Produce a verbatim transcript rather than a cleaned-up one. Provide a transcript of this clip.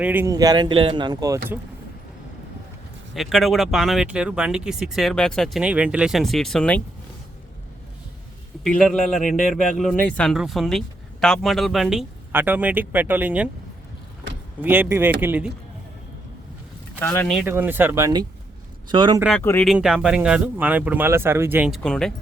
Reading guarantee లేదని అనుకోవచ్చు. ఎక్కడ కూడా పాన పెట్టలేరు. బండికి six air bags వచ్చినాయి, వెంటిలేషన్ సీట్స్ ఉన్నాయి, పిల్లర్లలో రెండు ఎయిర్ బ్యాగులు ఉన్నాయి, సన్ రూఫ్ ఉంది. టాప్ మోడల్ బండి, automatic, petrol engine, V I P vehicle ఇది. చాలా నీట్గా ఉంది సార్ బండి. Showroom track, reading tampering కాదు. మనం ఇప్పుడు మళ్ళీ సర్వీస్ చేయించుకున్నాడే.